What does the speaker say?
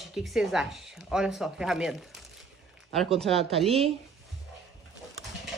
O que que vocês acham? Olha só a ferramenta. O ar-condicionado tá ali.